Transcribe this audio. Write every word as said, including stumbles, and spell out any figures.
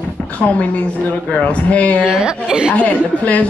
Combing these little girls' hair. Yep. I had the pleasure.